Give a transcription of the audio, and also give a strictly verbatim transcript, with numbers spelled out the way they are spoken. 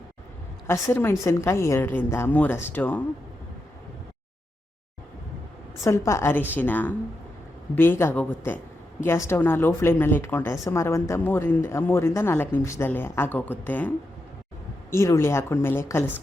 ಹಸಿರು ಮೆಣಸಿನ್ಕಾಯಿ ಎರಡರಿಂದ ಮೂರಷ್ಟು, ಸ್ವಲ್ಪ ಅರಿಶಿನ. ಬೇಗ ಆಗೋಗುತ್ತೆ. ಗ್ಯಾಸ್ ಸ್ಟವ್ನ ಲೋ ಫ್ಲೇಮ್ನಲ್ಲಿ ಇಟ್ಕೊಂಡ್ರೆ ಸುಮಾರು ಒಂದು ಮೂರಿಂದ ಮೂರಿಂದ ನಾಲ್ಕು ನಿಮಿಷದಲ್ಲೇ ಆಗೋಗುತ್ತೆ. ಈರುಳ್ಳಿ ಹಾಕೊಂಡ್ಮೇಲೆ ಕಲಸ್.